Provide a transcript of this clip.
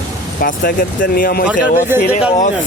5 তারিখের নিয়ম হয়েছে ও।